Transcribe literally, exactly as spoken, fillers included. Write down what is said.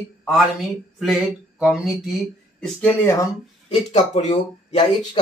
Army, flag, community, इसके लिए हम इट का प्रयोग या इट्स का।